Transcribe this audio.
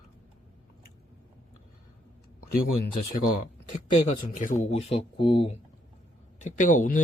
그리고 이제 제가 택배가 지금 계속 오고 있었고, 택배가 오늘.